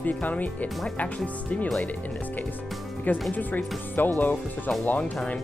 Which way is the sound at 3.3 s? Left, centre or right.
Left.